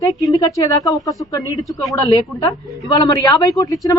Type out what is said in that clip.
కిందికి వచ్చేదాకా ఒక్క సుక్క నీటి చుక్క కూడా లేకుండా ఇవాళ మరి 50 కోట్లు ఇచ్చిన.